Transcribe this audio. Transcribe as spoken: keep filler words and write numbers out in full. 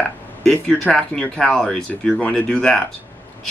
If you're tracking your calories, if you're going to do that,